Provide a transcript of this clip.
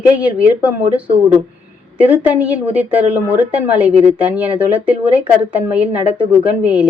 விருப்பமொடு சூடும். திருத்தணியில் உதித்தருளும் ஒருத்தன் மலை விருத்தன் எனதுளத்தில் உறை கருத்தன் மயில் நடத்துகுகன் வேலே.